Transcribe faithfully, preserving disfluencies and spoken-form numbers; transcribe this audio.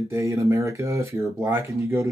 Day in America. If you're black and you go to